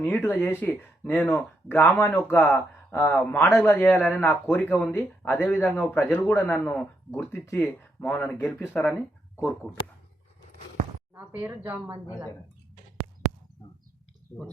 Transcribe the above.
నీట్గా చేసి నేను గ్రామాన్ని ఒక మోడల్గా చేయాలని నా కోరిక ఉంది. అదేవిధంగా ప్రజలు కూడా నన్ను గుర్తించి మమ్మల్ని గెలిపిస్తారని కోరుకుంటున్నాను. నా పేరు జామ్ మంజుల.